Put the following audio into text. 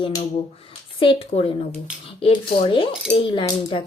নেব, সেট করে নেব। এরপরে এই লাইনটা।